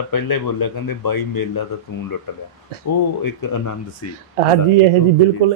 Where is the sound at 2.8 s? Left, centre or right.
Left.